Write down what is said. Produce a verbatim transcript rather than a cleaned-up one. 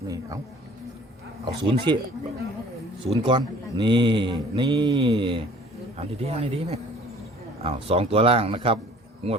นี่เอา เอาศูนย์สิ ศูนย์ก่อน นี่นี่ หันดีๆหันดีๆแม่ เอาสองตัวล่างนะครับงวด